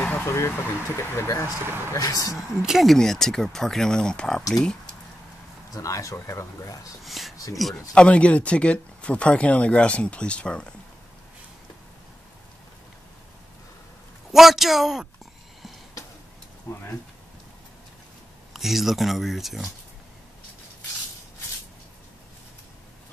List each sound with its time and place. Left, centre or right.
0.0 s vehicle: left
0.3 s speech: left
1.6 s speech: right
2.0 s speech: left
2.3 s speech: centre
5.7 s speech: left
7.1 s speech: centre
7.9 s speech: centre
14.3 s speech: centre
16.7 s speech: left
18.5 s speech: centre